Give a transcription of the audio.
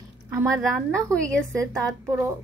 আমার রান্না হয়ে গেছে, তারপরও।